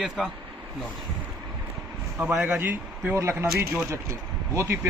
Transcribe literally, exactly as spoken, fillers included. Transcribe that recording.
इसका। लो, अब आएगा जी प्योर लखनवी जॉर्जेट पे, बहुत ही।